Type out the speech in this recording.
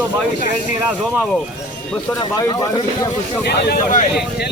22 શેરની રાહ જોમાવો. 222, 22 રૂપિયા, 222.